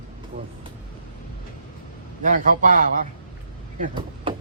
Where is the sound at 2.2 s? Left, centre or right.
Right.